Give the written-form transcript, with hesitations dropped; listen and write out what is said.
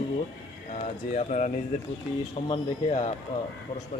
যে আপনারা নিজেদের প্রতি সম্মান রেখে পরস্পর।